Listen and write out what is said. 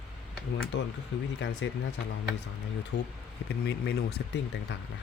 เบื้องต้นก็คือวิธีการเซตน่าจะเรามีสอนใน YouTube ที่เป็นเมนู setting ต่างๆนะครับ